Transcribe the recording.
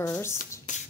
First.